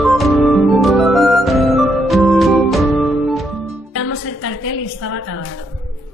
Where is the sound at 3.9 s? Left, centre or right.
Left.